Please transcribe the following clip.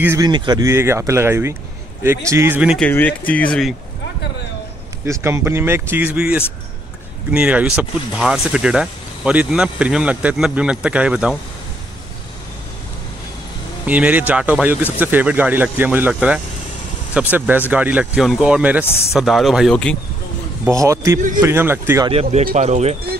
चीज़ भी नहीं करी हुई है यहाँ पे लगाई हुई, एक चीज़ भी नहीं करी हुई, एक चीज़ भी इस कंपनी में एक चीज़ भी इस नहीं लगाई हुई, सब कुछ बाहर से फिटेड है। और इतना प्रीमियम लगता है, इतना प्रीमियम लगता है, क्या ही बताऊँ। ये मेरे जाटो भाइयों की सबसे फेवरेट गाड़ी लगती है, मुझे लगता है सबसे बेस्ट गाड़ी लगती है उनको, और मेरे सरदारों भाइयों की बहुत ही प्रीमियम लगती है गाड़ी, आप देख पा रहे होगे।